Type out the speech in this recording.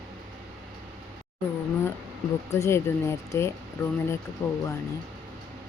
Room book ചെയ്തു നേരത്തെ. റൂമിലേക്ക് പോവുകയാണ്.